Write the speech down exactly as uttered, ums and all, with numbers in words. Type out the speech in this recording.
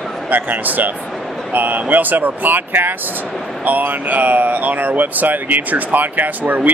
That kind of stuff. Um, we also have our podcast on, uh, on our website, the Game Church Podcast, where we